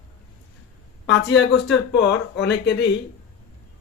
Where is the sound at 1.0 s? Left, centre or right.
Left.